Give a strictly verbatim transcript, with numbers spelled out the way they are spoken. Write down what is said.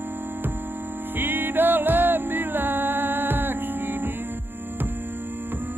She don't love me like she did.